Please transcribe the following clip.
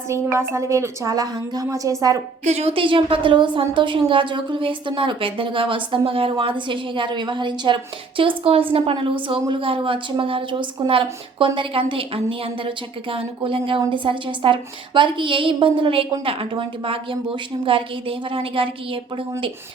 శ్రీనివాస్ అలివేలు చాలా హంగామా చేశారు. ఇక జ్యోతి దంపతులు సంతోషంగా జోకులు వేస్తున్నారు. పెద్దలుగా వసుదమ్మ గారు, ఆదిశేషయ్య గారు వ్యవహరించారు. చూసుకోవాల్సిన పనులు సోములు గారు, అచ్చమ్మ గారు చూసుకున్నారు. కొందరికి అంతే, అన్నీ అందరూ చక్కగా అనుకూలంగా ఉండి సరిచేస్తారు. వారికి ఏ ఇబ్బందులు లేకుండా. అటువంటి భాగ్యం భూషణం గారికి, దేవరాణి గారికి ఎప్పుడు ఉంది.